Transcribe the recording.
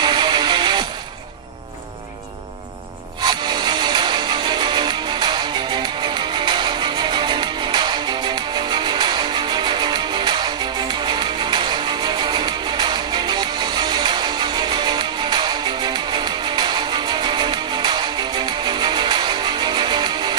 (no speech)